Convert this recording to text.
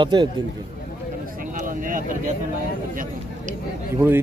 అదే దీనికి ఇప్పుడు.